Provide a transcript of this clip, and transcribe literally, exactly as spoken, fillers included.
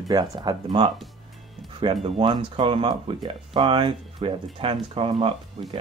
Be able to add them up. If we add the ones column up, we get five. If we add the tens column up, we get